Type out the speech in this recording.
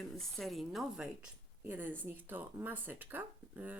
Z serii Novage. Jeden z nich to maseczka.